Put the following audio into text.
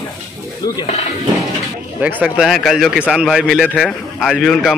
देख सकते हैं कल जो किसान भाई मिले थे आज भी उनका।